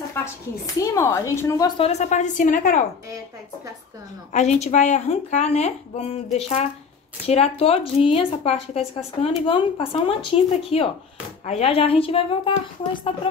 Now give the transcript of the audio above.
Essa parte aqui em cima, ó, a gente não gostou dessa parte de cima, né, Carol? É, tá descascando. A gente vai arrancar, né? Vamos deixar, tirar todinha essa parte que tá descascando e vamos passar uma tinta aqui, ó. Aí já já a gente vai voltar com o resultado pra